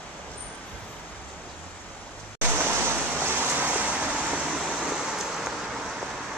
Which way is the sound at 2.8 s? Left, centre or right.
Right.